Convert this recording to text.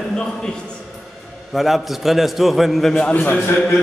Noch nichts. Warte ab, das brennt erst durch, wenn wir anfangen.